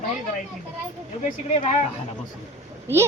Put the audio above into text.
बाहेर जरा एक मिनिट. योगेश, इकडे बाहेर. ये.